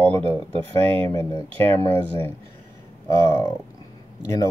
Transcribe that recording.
All of the fame and the cameras and you know,